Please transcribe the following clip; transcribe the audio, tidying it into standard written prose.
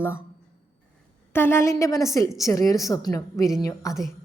തലാലിന്റെ മനസ്സിൽ ചെറിയൊരു സ്വപ്നം വിരിഞ്ഞു. അതെ.